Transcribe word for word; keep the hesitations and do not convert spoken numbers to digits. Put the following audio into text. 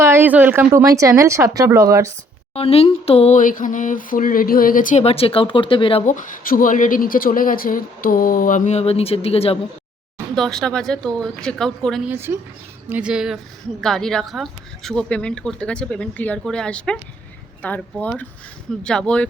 Guys, welcome to my channel Satra bloggers. Morning. তো এখানে full ready হয়ে গেছি, এবার চেক আউট করতে বেরাবো। শুভ অলরেডি নিচে চলে গেছে, তো আমি এবার নিচের দিকে যাব। দশটা বাজে, তো চেক আউট করে নিয়েছি। এই যে গাড়ি রাখা, শুভ পেমেন্ট করতে গেছে, পেমেন্ট ক্লিয়ার করে আসবে, তারপর যাবো।